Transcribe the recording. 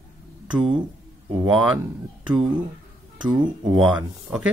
2 1 2 2 1। Okay.